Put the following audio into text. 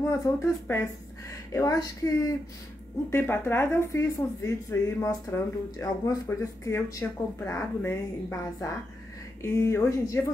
Umas outras peças. Eu acho que um tempo atrás eu fiz uns vídeos aí mostrando algumas coisas que eu tinha comprado, né, em bazar. E hoje em dia